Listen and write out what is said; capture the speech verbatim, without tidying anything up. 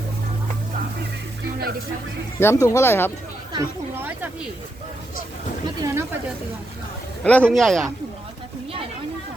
เอาอะไรดีคะ ยำถุงเท่าไหร่ครับ สามถุงร้อยจ้ะพี่มาตีแล้วนะไปเจอตีวัน แล้วถุงใหญ่อ่ะ ถุงร้อยค่ะถุงใหญ่ร้อยนึงค่ะ